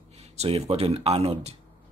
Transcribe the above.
So you've got an anode.